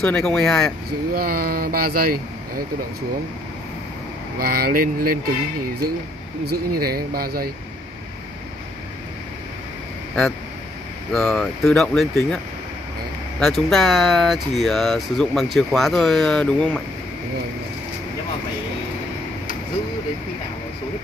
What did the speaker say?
Sơn 2022 ạ. Giữ 3 giây, đấy, tự động xuống. Và lên kính thì cũng giữ như thế 3 giây. Rồi, tự động lên kính ạ. Đấy. Là chúng ta chỉ sử dụng bằng chìa khóa thôi đúng không ạ? Đúng rồi. Nhưng mà phải giữ đến khi nào mà xuống.